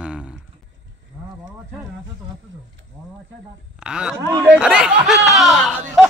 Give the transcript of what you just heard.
আরে।